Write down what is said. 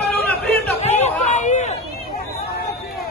Na vida, porra!